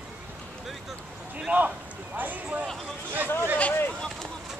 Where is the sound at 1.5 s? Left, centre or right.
Right.